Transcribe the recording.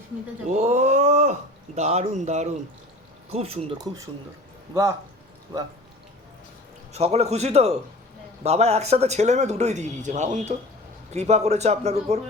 ও দারুণ দারুণ, খুব সুন্দর খুব সুন্দর, বাহ বাহ। সকলে খুশি তো? বাবা একসাথে ছেলে মেয়ে দুটোই দিয়ে দিয়েছে, ভাবুন তো, কৃপা করেছে আপনার উপর।